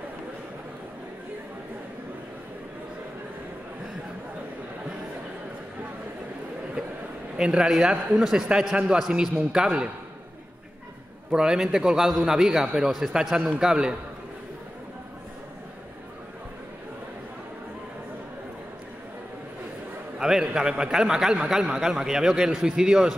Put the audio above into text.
En realidad, uno se está echando a sí mismo un cable. Probablemente colgado de una viga, pero se está echando un cable. A ver, calma, calma, calma, calma, que ya veo que el suicidio